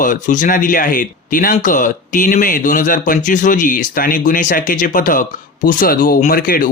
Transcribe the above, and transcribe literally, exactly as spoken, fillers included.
सूचना दिल्या आहेत. दिनांक तीन मे दोन हजार पंचवीस रोजी स्थानिक गुन्हे शाखेचे पथक पुसद व उमरखेड.